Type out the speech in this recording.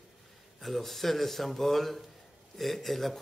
Alors c'est le symbole et la.